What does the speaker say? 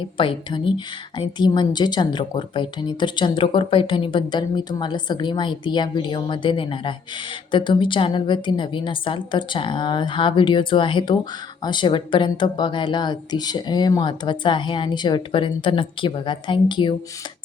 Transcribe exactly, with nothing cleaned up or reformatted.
पैठणी आणि ती म्हणजे चंद्रकोर पैठणी. तर चंद्रकोर पैठणीबद्दल मी तुम्हाला सगळी माहिती या व्हिडिओमध्ये देणार आहे. तर तुम्ही चॅनलवरती नवीन असाल तर चॅ हा व्हिडिओ जो आहे तो शेवटपर्यंत बघायला अतिशय महत्त्वाचा आहे आणि शेवटपर्यंत नक्की बघा. Thank you.